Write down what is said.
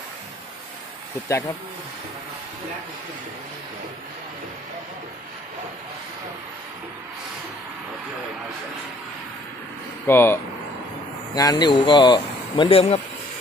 สุดจัดครับ ก็ งานที่อูก็เหมือนเดิมครับ